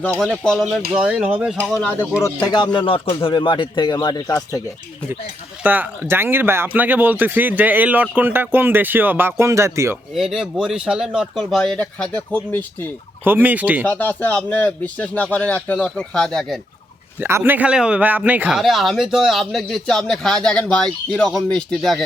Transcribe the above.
যখন কলমের জয়েন হবে তখন আগে গোড়র থেকে আপনার নটকল ধরবে, মাটির থেকে, মাটির কাছ থেকে। জি। তা জাহাঙ্গীর ভাই, আপনাকে বলতেছি যে এই লটকনটা কোন দেশীয় বা কোন জাতীয়? এটা বরিশালের নটকল ভাই, এটা খাইতে খুব মিষ্টি। খুব মিষ্টি। খুব স্বাদ আছে, আপনি বিশ্বাস না করেন একটা নটকল খাওয়া দেখেন। আপনি খালে হবে ভাই, আপনিই খান। আরে আমি তো আপনাকে দিচ্ছি, আপনি খাওয়া দেখেন ভাই কি রকম মিষ্টি দেখেন।